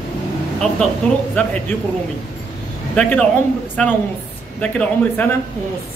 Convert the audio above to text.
أفضل طرق ذبح الديك الرومي. ده كده عمر سنة ونص، ده كده عمر سنة ونص.